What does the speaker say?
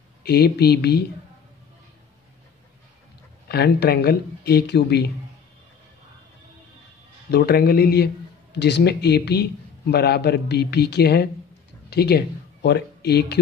APB and triangle AQB, दो triangle ले लिए जिसमें AP बराबर BP के हैं, ठीक है, और AQ।